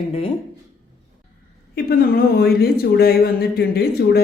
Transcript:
ഇപ്പം നമ്മൾ ഓയിൽ ചൂടായി വന്നിട്ടുണ്ട്. ചൂടായി.